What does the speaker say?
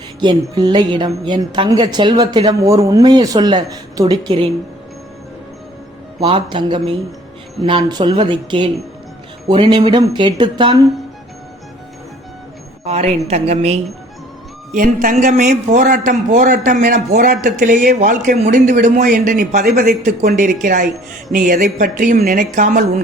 என் பிள்ளையிடம், என் தங்க செல்வத்திடம் ஓர் உண்மையை சொல்ல துடிக்கிறேன். வா தங்கமே, நான் சொல்வதை கேள். ஒரு நிமிடம் கேட்டுத்தான் பாரேன் தங்கமே. என் தங்கமே, போராட்டம் போராட்டம் என போராட்டத்திலேயே வாழ்க்கை முடிந்து விடுமோ என்று நீ பதைபதைத்துக் கொண்டிருக்கிறாய். நீ எதை பற்றியும் நினைக்காமல் உன்